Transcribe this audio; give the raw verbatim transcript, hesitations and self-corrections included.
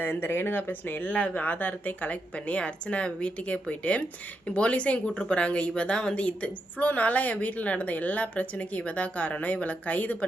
இந்த ரேணுகா பேசின எல்லா ஆதாரத்தையும் கலெக்ட் பண்ணி அர்ச்சனா வீட்டுக்கே போயிட்டு போலீஸையும் கூப்பிட்டு போகிறாங்க. இவ தான் வந்து இது இவ்வளோ நாளாக என் வீட்டில் நடந்த எல்லா பிரச்சனைக்கும் இவ தான் காரணம், இவளை கைது பண்ண.